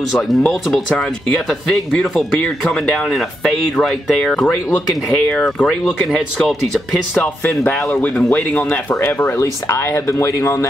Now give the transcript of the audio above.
like multiple times. You got the thick, beautiful beard coming down in a fade right there. Great looking hair, great looking head sculpt. He's a pissed off Finn Balor. We've been waiting on that forever. At least I have been waiting on that.